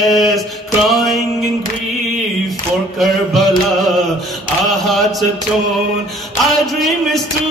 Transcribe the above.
Crying in grief for Karbala. Our hearts are torn, our dream is to